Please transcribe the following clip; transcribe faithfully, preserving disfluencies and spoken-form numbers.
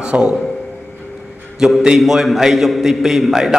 សូត្រយប់ទីមួយមិនអីយប់ទីពីរមិនអី។